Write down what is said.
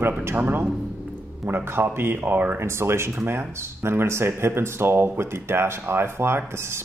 Open up a terminal. I'm going to copy our installation commands. Then I'm going to say pip install with the -i flag. This is